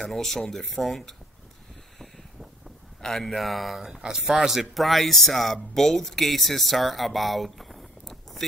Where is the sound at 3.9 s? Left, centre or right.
Centre.